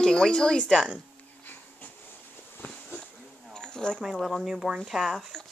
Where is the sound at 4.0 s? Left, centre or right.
Centre.